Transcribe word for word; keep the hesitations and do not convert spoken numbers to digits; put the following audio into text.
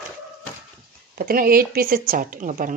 பார்த்தீங்கன்னா eight pieces chart. இங்கே பாருங்கள்.